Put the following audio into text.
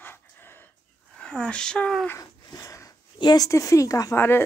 Așa. Este frig afară.